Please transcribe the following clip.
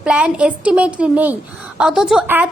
Plan estimate নেই, অথচ এত।